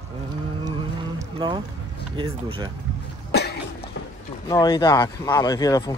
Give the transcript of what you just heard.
No, jest duży. No i tak, mamy